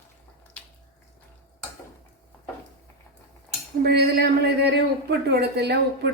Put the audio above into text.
അപ്പോഴിതിൽ നമ്മൾ ഇതുവരെ ഉപ്പിട്ട് കൊടുത്തില്ല. ഉപ്പിട്ട്.